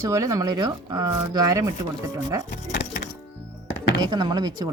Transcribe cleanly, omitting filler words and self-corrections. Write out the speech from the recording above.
പോലെ നമ്മളൊരു ദ്വാരം ഇട്ട് കൊടുത്തിട്ടുണ്ട്. ഇതിലേക്ക് നമ്മൾ വെച്ച്.